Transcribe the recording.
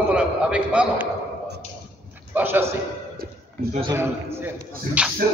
Avec ballon. Pas chassé.